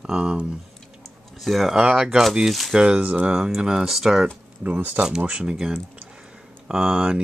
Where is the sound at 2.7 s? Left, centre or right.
Right.